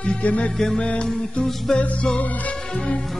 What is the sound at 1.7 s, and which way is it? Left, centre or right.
Music, left.